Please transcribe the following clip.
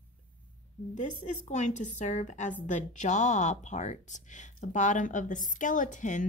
This is going to serve as the jaw part, the bottom of the skeleton.